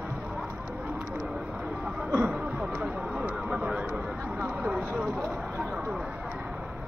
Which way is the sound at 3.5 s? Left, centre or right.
Centre.